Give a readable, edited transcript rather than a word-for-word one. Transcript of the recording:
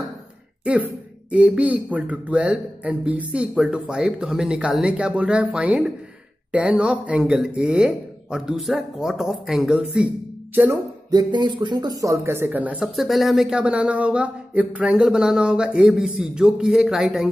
If AB equal to 12 and BC equal to 5, तो हमें निकालने क्या बोल रहा है, find tan of angle A और दूसरा cot of angle C। चलो देखते हैं इस क्वेश्चन को सॉल्व कैसे करना है। सबसे पहले हमें क्या बनाना होगा, एक ट्रायंगल बनाना होगा ABC, जो कि है एक राइट एंगल।